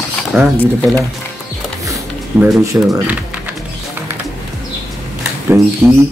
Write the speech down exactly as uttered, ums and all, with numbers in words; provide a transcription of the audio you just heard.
Ah, dito pala. Meron siyang ano, twenty.